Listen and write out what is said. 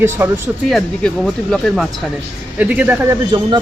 সরস্বতী আর এদিকে গোমতী ব্লকের মাঝখানে। এদিকে দেখা যাবে যমুনা।